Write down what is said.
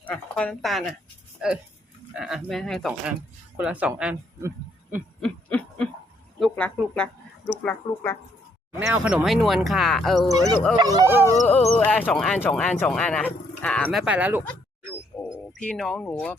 อ่ะข้อน้ำตาลอ่ะ เออ อ่ะอ่ะแม่ให้สองอัน คนละสองอันอืมอืมอืมอืมอืมลูกรัก ลูกรัก ลูกรัก ลูกรัก แม่เอาขนมให้นวลค่ะ เออลูกเออเออเออเออสองอันสองอันสองอันอ่ะอ่ะแม่ไปแล้วลูกลูกโอ้พี่น้องหนู